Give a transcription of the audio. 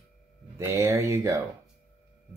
There you go.